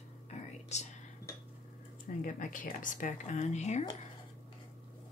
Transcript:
All right, and get my caps back on here.